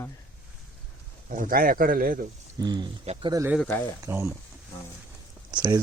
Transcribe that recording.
ఒక కాయ ఎక్కడ లేదు, ఎక్కడ లేదు కాయ. అవును, సైజు.